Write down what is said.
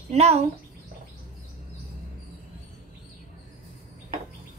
No.